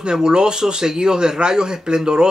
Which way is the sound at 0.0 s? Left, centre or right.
Right.